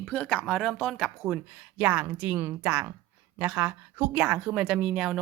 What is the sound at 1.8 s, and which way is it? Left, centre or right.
A woman's voice, centre.